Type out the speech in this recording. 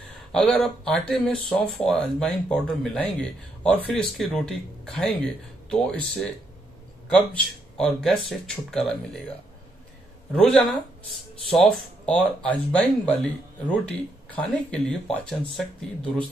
अगर आप आटे में सौंफ और अजवाइन पाउडर मिलाएंगे और फिर इसकी रोटी खाएंगे तो इससे कब्ज और गैस से छुटकारा मिलेगा। रोजाना सौंफ और अजवाइन वाली रोटी खाने के लिए पाचन शक्ति दुरुस्त।